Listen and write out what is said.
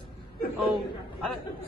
Oh, I.